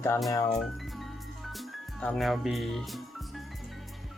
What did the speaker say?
ตามแนว B.